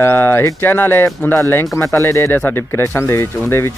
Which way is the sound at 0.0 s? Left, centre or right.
Left.